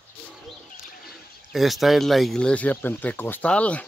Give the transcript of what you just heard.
Esta es la iglesia pentecostal.